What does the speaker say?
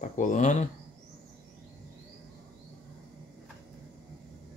Tá colando.